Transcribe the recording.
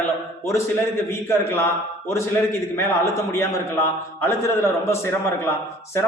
ஒரு சிலருக்கு வீக்கா இருக்கலாம், ஒரு சிலருக்கு இதுக்கு மேல அழுத்த முடியாம இருக்கலாம், அழுத்துறதுல ரொம்ப சிரமம் இருக்கலாம்.